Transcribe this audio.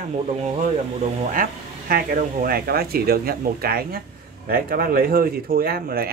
Một đồng hồ hơi và một đồng hồ áp. Hai cái đồng hồ này các bác chỉ được nhận một cái nhé. Đấy, các bác lấy hơi thì thôi áp, mà lấy.